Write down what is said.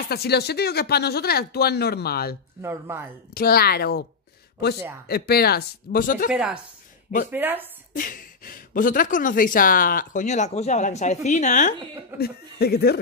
Hasta si los yo te digo que es para nosotras, actúan normal. Normal. Claro. Pues, sea, esperas. Vosotras, Esperas. Esperas. Vosotras conocéis a... Coño, ¿cómo se llama? La que se avecina. ¿De qué te